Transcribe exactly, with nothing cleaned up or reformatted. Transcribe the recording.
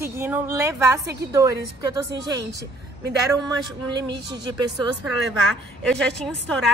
Conseguindo levar seguidores, porque eu tô assim, gente, me deram uma, um limite de pessoas pra levar, eu já tinha estourado.